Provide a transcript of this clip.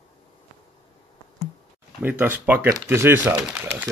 Mitäs paketti sisältää?